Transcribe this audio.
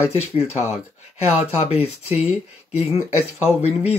Spieltag. Hertha BSC gegen SV Wien.